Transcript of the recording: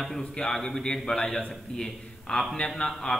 फिर उसके आगे भी डेट बढ़ाई जा सकती है। आपने अपना।